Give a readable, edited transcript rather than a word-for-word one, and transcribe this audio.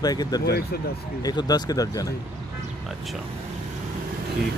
रुपये के दर्जन। 110 की। 110 के दर्जन है। अच्छा ठीक।